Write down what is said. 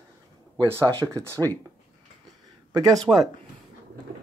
where Sasha could sleep. But guess what?